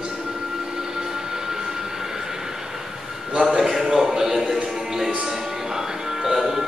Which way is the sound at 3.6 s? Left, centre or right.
Centre.